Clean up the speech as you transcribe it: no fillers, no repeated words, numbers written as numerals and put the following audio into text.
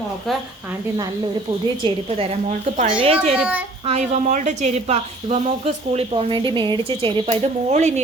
മോൾക്ക് ആൻറ്റി നല്ലൊരു പുതിയ ചെരുപ്പ് തരാം. മോൾക്ക് പഴയ ചെരുപ്പ്, ആ ഇവമോളുടെ ചെരുപ്പാ. ഇവമോൾക്ക് സ്കൂളിൽ പോകാൻ വേണ്ടി മേടിച്ച ചെരുപ്പാ ഇത്. മോളിനി.